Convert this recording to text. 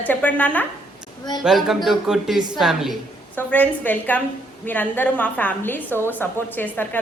చెప్పండి నాన్న. Welcome to Kutti's family. So friends, welcome. మీరందరూ మా family, so support చేస్తారు కదా.